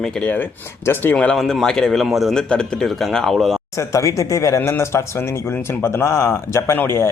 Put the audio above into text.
கிடையாது. ஜஸ்ட் இவங்கெல்லாம் வந்து மார்க்கெட்டை விழும்போது வந்து தடுத்துட்டு இருக்காங்க, அவ்வளோதான். சார் தவிர்த்துட்டு வேறு எந்தெந்த ஸ்டாக்ஸ் வந்து இன்றைக்கி விழுந்துச்சுன்னு பார்த்தோன்னா, ஜப்பானுடைய